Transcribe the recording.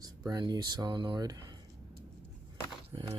It's a brand new solenoid. And